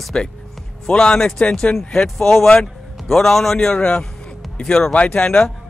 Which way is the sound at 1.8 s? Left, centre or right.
Centre.